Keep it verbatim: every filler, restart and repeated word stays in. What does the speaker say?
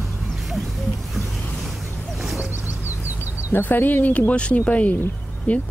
На форельники больше не поедем, нет?